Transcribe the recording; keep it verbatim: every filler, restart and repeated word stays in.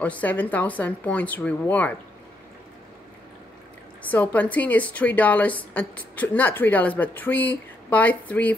Or seven thousand points reward. So Pantene is three dollars, uh, not three dollars, but three buy three.